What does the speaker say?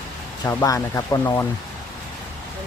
ชาวบ้านนะครับก็นอน